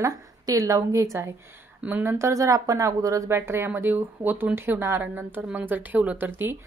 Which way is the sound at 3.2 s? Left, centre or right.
Right.